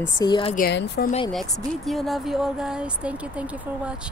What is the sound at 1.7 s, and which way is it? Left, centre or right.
Speech, centre.